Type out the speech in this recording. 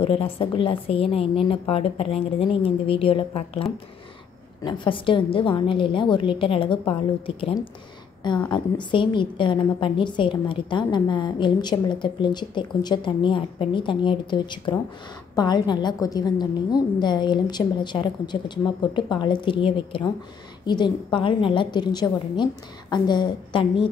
ஒரு ரசகுல்லா செய்ய நான் என்னென்ன பாடுபடுறேங்கிறத நீங்கள் இந்த வீடியோவில் பார்க்கலாம். நான் ஃபஸ்ட்டு வந்து வாணலியில் 1 லிட்டர் அளவு பால் ஊற்றிக்கிறேன். சேம் இது நம்ம பன்னீர் செய்கிற மாதிரி தான். நம்ம எலுமிச்சம்பழத்தை பிழிஞ்சு கொஞ்சம் தண்ணியை ஆட் பண்ணி தனியாக எடுத்து வச்சுக்கிறோம். பால் நல்லா கொதி வந்தோடனையும் இந்த எலுமிச்சம்பழச்சாறை கொஞ்சம் கொஞ்சமாக போட்டு பாலை திரிய வைக்கிறோம். இது பால் நல்லா திரிஞ்ச உடனே அந்த தண்ணி.